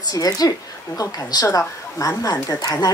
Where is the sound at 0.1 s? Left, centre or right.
Left.